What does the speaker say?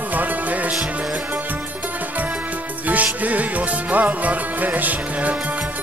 Peşine, düştü yosmalar peşine.